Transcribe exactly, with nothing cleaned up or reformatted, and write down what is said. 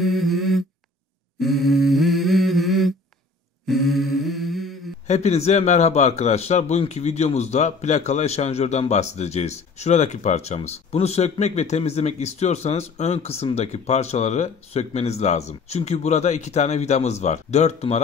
Hepinize merhaba arkadaşlar. Bugünkü videomuzda plakalı eşanjörden bahsedeceğiz. Şuradaki parçamız. Bunu sökmek ve temizlemek istiyorsanız ön kısımdaki parçaları sökmeniz lazım. Çünkü burada iki tane vidamız var. dört numara.